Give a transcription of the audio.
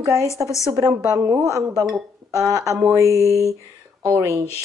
Guys, tapos sobrang bango, ang bango, amoy orange.